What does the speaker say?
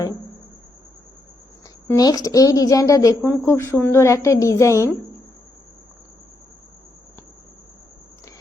Next এই ডিজাইনটা দেখুন, খুব সুন্দর একটা ডিজাইন।